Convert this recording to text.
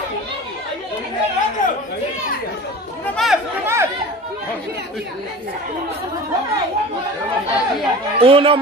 Uno más, uno más. Uno.